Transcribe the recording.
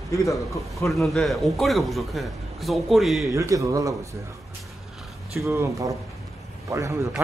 여기다가 걸었는데 옷걸이가 부족해. 그래서 옷걸이 10개 더 달라고 했어요. 지금 바로 빨리 합니다.